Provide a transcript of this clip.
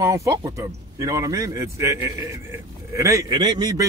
I don't fuck with them. You know what I mean? It ain't me being.